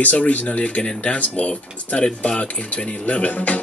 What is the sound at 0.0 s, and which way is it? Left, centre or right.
Music, left.